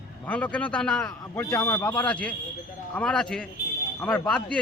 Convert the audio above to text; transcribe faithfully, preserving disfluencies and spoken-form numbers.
ভাঙলো কেন তা না বলছে আমার বাবার আছে, আমার আছে, আমার বাপ দিয়ে।